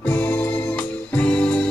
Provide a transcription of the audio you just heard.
(no speech)